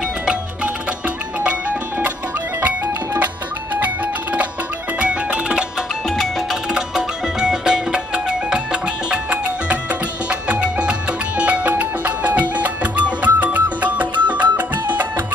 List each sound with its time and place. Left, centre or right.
1.0 s music: right
3.8 s music: right
6.0 s music: centre
6.5 s music: centre
10.5 s music: right